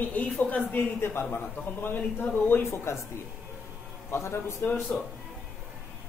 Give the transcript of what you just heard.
এই ফোকাস দিয়ে নিতে পারবা না, তখন তোমাকে নিতে হবে ওই ফোকাস দিয়ে। কথাটা বুঝতে পারছো?